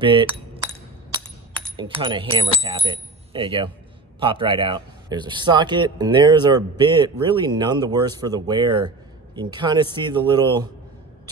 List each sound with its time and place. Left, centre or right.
0.0 s a man's voice: centre
1.1 s coin: centre
2.6 s a man's voice: centre